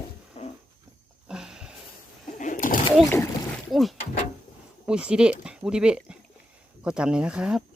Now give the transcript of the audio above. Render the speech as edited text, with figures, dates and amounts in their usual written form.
โอ้ย อุ้ย อุ้ย ซีเดะบูดิเบะ ก็จำเลยนะครับ